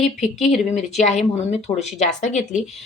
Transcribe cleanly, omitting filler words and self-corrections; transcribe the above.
ही FICCI हिरवी मिरची आहे म्हणून मी थोडीशी जास्त घेतली.